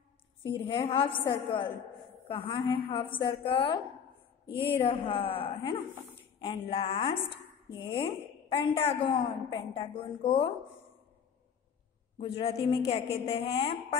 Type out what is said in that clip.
फिर है half circle. कहाँ है हाफ सर्कल? ये रहा, है ना। एंड लास्ट ये पेंटागन। पेंटागन को गुजराती में क्या कहते हैं?